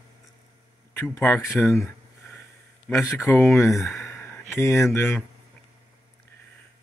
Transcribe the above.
Two parks in Mexico and Canada.